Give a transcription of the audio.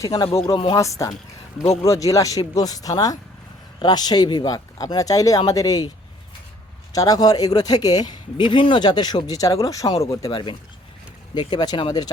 ঠিকানা বগুড়া মহাস্থান, বগুড়া জেলা, শিবগঞ্জ থানা, রাজশাহী বিভাগ। আপনারা চাইলে আমাদের এই চারাঘর এগুলো থেকে বিভিন্ন জাতের সবজি চারাগুলো সংগ্রহ করতে পারবেন। দেখতে পাচ্ছেন আমাদের।